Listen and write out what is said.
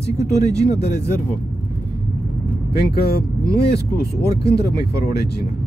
Ții câte o regină de rezervă. Pentru că nu e exclus, oricând rămâi fără o regină.